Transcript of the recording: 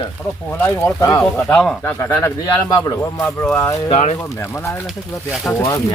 થોડો ફોલાઈને વળ કરી તો કઢાવા. ત્યાં ઘટાના નહીં આલે બાપડો. ઓ માપડો આ એ મહેમાન આવેલા છે કે બેઠા છે? ઓવે.